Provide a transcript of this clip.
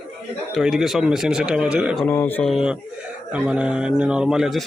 তো এইদিকে সব machine set up আছে, এখনও সব মানে এমনি নর্মালি আছে।